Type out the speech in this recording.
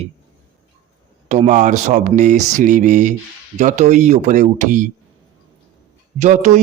তোমার স্বপ্নে সিঁড়ি বেয়ে যতই ওপরে উঠি, যতই।